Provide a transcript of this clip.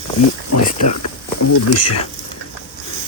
І ось так вудлище.